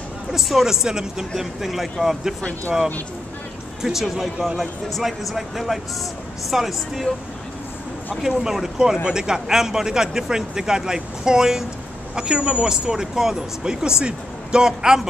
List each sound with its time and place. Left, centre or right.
0.3 s speech: centre
0.8 s speech: centre
3.8 s speech: centre
8.1 s speech: centre